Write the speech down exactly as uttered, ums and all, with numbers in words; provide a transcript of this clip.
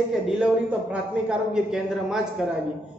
કે ડિલિવરી તો પ્રાથમિક આરોગ્ય કેન્દ્રમાં જ કરાવી.